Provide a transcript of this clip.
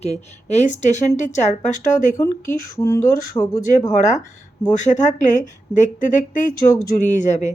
এই স্টেশনটির চারপাশটাও দেখুন কি সুন্দর সবুজে ভরা, বসে থাকলে দেখতে দেখতেই চোখ জুড়িয়ে যাবে।